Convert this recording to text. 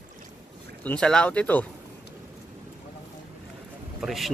Kung sa laot ito. Fresh.